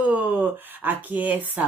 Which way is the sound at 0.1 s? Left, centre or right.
Right.